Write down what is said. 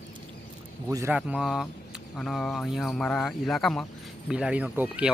ગુજરાતમાં અને અહીંયા અમારા ઇલાકામાં બિલાડીનો ટોપ કહેવાય.